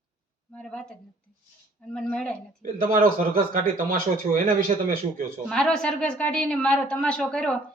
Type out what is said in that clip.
મારે વાત જ નથી અને મને મળ્યાય નથી. બેન, તમારો સરઘસ કાઢી તમાશો થયો એના વિશે તમે શું કહો છો? મારો સરઘસ કાઢીને મારો તમાશો કર્યો.